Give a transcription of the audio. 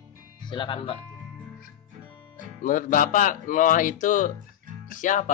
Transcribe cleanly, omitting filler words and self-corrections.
Silakan, Pak. Menurut Bapak, Noah itu siapa?